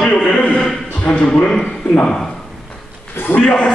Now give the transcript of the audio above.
오면은 북한 정권은 끝납니다. 우리가.